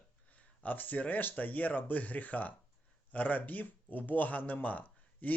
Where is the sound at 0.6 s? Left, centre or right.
Left.